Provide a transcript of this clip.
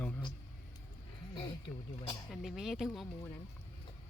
น้องครับ จูดอยู่บันได อันนี้แม่แต่หัวหมูนั้น